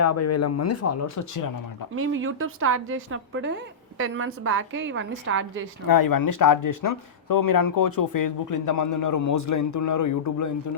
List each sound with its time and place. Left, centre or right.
0.0 s speech: left
2.0 s a woman's voice: right
5.9 s speech: left